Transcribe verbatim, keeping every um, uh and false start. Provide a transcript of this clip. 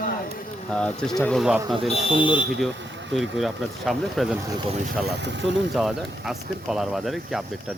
আহ, চেষ্টা করব আপনাদের সুন্দর ভিডিও তৈরি করে আপনাদের সামনে প্রেজেন্টেশন করবো ইনশাল্লাহ। তো চলুন যাওয়া যাক আজকের কলার বাজারে কি আপডেটটা।